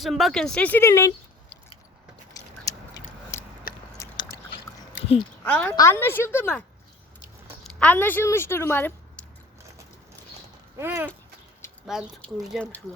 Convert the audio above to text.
Bakın sesi dinleyin. Anlaşıldı mı? Anlaşılmıştır umarım. Ben tüküreceğim şu an.